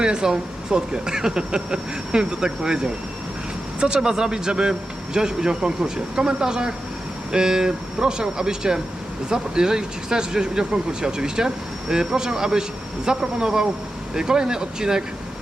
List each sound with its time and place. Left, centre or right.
0.0 s speech: centre